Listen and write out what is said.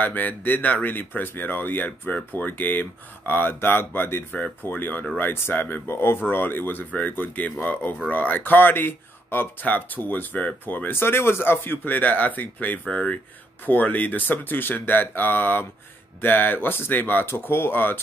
Man, did not really impress me at all. He had a very poor game. Dagba did very poorly on the right side, man. But overall, it was a very good game overall. Icardi up top too was very poor, man. So there was a few players that I think played very poorly. The substitution that what's his name? Toko.